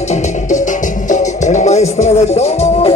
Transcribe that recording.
El maestro del do.